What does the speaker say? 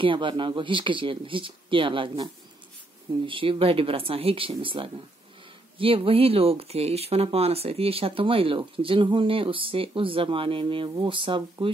भरना गो हिचकियाँ लगना, यह बड़ ब्रसान हिक अमिस लगान। ये वही लोग थे, यह वनान पानस सत, ये तमई लोग जिन्होंने उससे उस ज़माने में वो सब कुछ।